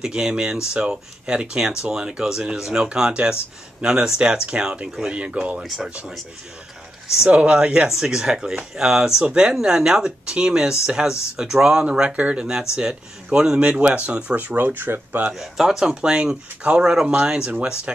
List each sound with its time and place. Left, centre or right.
0.0 s speech: centre
5.6 s speech: centre
7.2 s speech: right
7.9 s speech: centre; by 15.2 s right
15.3 s speech: centre; by 18.0 s right